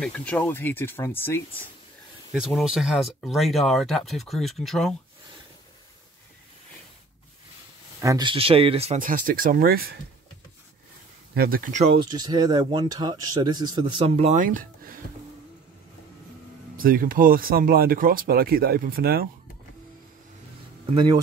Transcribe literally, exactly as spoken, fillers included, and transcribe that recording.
Control with heated front seats. This one also has radar adaptive cruise control. And just to show you this fantastic sunroof, you have the controls just here, they're one touch, so this is for the sunblind. So you can pull the sunblind across, but I keep that open for now. And then you also